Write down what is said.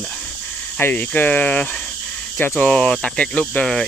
还有一个叫做 Dakek Loop 的。